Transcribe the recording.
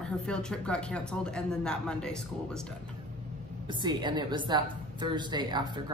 Her field trip got canceled, and then that Monday school was done. See, and it was that Thursday after.